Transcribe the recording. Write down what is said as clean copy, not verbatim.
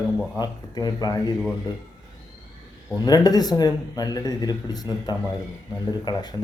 ഇറങ്ങുമ്പോൾ ആ കൃത്യമായി പ്ലാൻ ചെയ്തുകൊണ്ട് 1-2 ദിവസമെങ്കിലും നല്ല രീതിയിൽ പിടിച്ചു നിർത്താമായിരുന്നു. നല്ലൊരു കളക്ഷൻ.